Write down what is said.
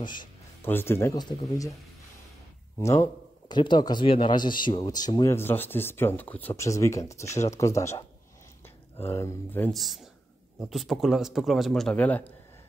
Coś pozytywnego z tego wyjdzie? No, krypto okazuje na razie siłę, utrzymuje wzrosty z piątku, co przez weekend, co się rzadko zdarza. Więc no tu spekulować można wiele.